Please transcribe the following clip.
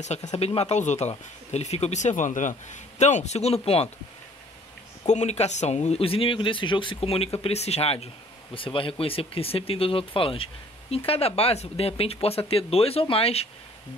Só quer saber de matar os outros lá. Então ele fica observando, tá vendo? Então, segundo ponto, comunicação. Os inimigos desse jogo se comunicam por esses rádios. Você vai reconhecer porque sempre tem dois alto-falantes. Em cada base, de repente, possa ter dois ou mais.